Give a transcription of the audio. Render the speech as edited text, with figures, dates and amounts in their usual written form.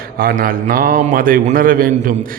ஆனால் நாம் அதை உணர வேண்டும்.